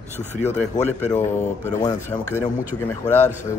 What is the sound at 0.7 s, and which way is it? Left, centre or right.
Speech, left.